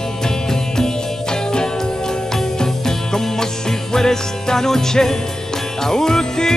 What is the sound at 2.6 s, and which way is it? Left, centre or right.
Music, centre.